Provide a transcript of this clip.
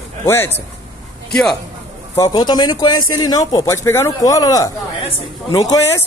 Ô Edson, aqui ó. Falcão também não conhece ele não, pô. Pode pegar no colo lá. Conhece? Não conhece.